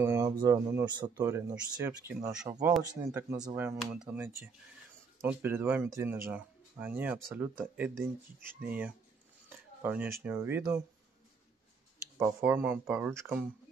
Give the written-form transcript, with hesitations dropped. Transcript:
Обзор на нож Сатори, нож сербский, нож обвалочный, так называемый в интернете. Вот перед вами три ножа. Они абсолютно идентичные по внешнему виду, по формам, по ручкам.